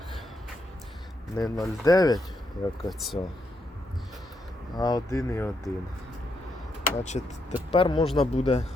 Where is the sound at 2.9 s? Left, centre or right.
Centre.